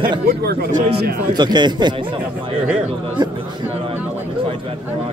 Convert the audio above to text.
Woodwork on It's okay. You're here.